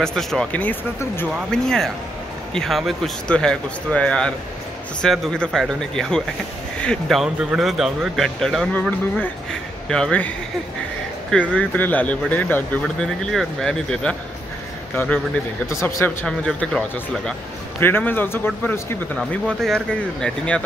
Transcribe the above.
बस तो स्टॉक ही नहीं, इसका तो जवाब ही नहीं आया कि हाँ भाई कुछ तो है, कुछ तो है यार। सबसे ज़्यादा दुखी तो फाइडो ने किया हुआ है। डाउन पेमेंट तो डाउन पेमेंट घंटा डाउन पेमेंट दूँ मैं यहाँ पे, इतने लाले पड़े हैं डाउन पेमेंट देने के लिए, और मैं नहीं देता, डाउन पेमेंट नहीं देंगे। तो सबसे अच्छा मुझे अब तक रॉजर्स लगा। Freedom is also good, पर उसकी बदनामी बहुत है यार, कहीं नेट ही नहीं आता।